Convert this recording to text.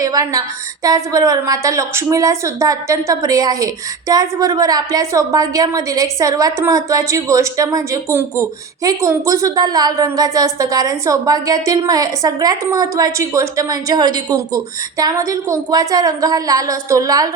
देवांना, त्याचबरोबर माता लक्ष्मीला सुद्धा अत्यंत प्रिय आहे. त्याचबरोबर आपल्या सौभाग्यामधील एक सर्वात महत्त्वाची गोष्ट म्हणजे कुंकू. हे कुंकूसुद्धा लाल रंगाचं असतं, कारण सौभाग्यातील सगळ्यात महत्त्वाची गोष्ट म्हणजे हळदी कुंकू. त्यामधील कुंकवाचा रंग हा लाल असतो. लाल.